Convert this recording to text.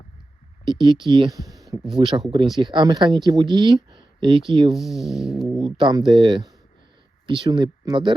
Які в вишах українських, а механіки водії, які там, де пісюни на дереві.